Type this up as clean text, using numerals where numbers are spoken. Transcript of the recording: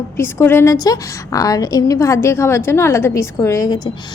Piece করে এনেছে, আর এমনি ভাত দিয়ে খাওয়ার জন্য আলাদা পিস করে রেখেছে।